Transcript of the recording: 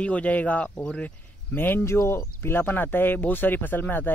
ठीक हो जाएगा। और मेन जो पीलापन आता है बहुत सारी फसल में आता है।